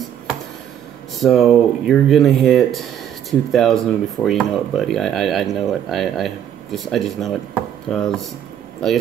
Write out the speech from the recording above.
So you're gonna hit 2,000 before you know it, buddy. I know it. I just know it, because like I